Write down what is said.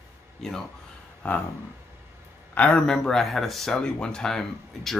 You know, I remember I had a cellie one time.